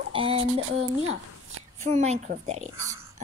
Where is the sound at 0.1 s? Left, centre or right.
Centre.